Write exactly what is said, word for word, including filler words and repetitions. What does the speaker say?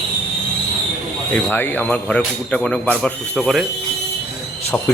এই ভাই আমার ঘরের কুকুরটাকে অনেক বারবার সুস্থ করে সব কিছু।